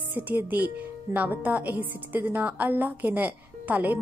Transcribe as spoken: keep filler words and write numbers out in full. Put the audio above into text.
සිටියදී නවතා එහි සිටි දෙදෙනා අල්ලාගෙන තලයේ.